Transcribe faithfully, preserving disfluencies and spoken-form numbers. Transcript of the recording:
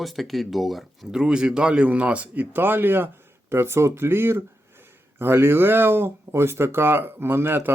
Ось такий долар. Друзі, далі у нас Італія, п'ятсот лір, Галілео. Ось така монета.